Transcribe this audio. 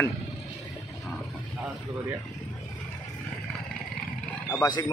Basig.